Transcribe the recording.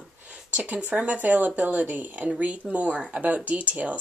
To confirm availability and read more about details.